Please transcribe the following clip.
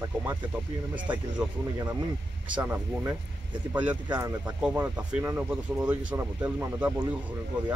Τα κομμάτια τα οποία είναι μέσα τα εκριζωθούν για να μην ξαναβγούνε, γιατί παλιά τι κάνανε, τα κόβανε, τα αφήνανε, οπότε αυτό εδώ είχε σαν αποτέλεσμα μετά από λίγο χρονικό διάστημα.